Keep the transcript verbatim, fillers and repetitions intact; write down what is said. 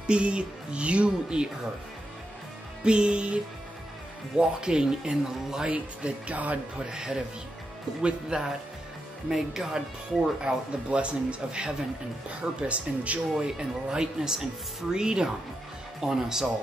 Be you, earth. Be walking in the light that God put ahead of you. With that, may God pour out the blessings of heaven and purpose and joy and lightness and freedom on us all.